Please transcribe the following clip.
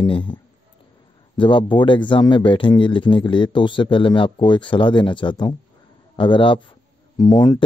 हैं। जब आप बोर्ड एग्ज़ाम में बैठेंगे लिखने के लिए तो उससे पहले मैं आपको एक सलाह देना चाहता हूँ। अगर आप मोंटे